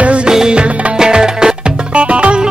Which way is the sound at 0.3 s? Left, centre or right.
Centre.